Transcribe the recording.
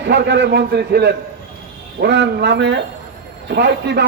সরকারের মন্ত্রী ছিলেন, ওনার নামে 6টি।